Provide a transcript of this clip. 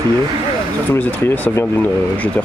Surtout les étriers, ça vient d'une GTR.